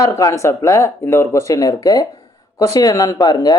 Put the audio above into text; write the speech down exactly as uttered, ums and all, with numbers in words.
கான்செப்டில் இந்த ஒரு கொஸ்டின் இருக்குது. கொஸ்டின் என்னன்னு பாருங்கள்.